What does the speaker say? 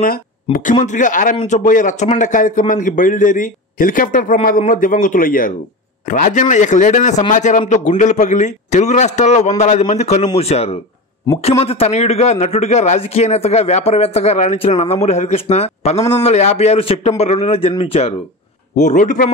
ముఖ్యమంత్రిగా ఆరంభించబోయే రచ్చబండ కార్యక్రమానికి బయలుదేరి హెలికాప్టర్ ప్రమాదంలో దివంగతులయ్యారు. రాజన్న ఇక లేడనే సమాచారంతో గుండెలు పగిలి తెలుగు రాష్ట్రాల్లో వందలాది మంది కన్నుమూశారు. ముఖ్యమంత్రి తనయుడిగా, నటుడిగా, రాజకీయ నేతగా, వ్యాపారవేత్తగా రాణించిన నందమూరి హరికృష్ణ 1956 సెప్టెంబర్ 2న జన్మించారు. ఓ రోడ్డు ప్రమాదం.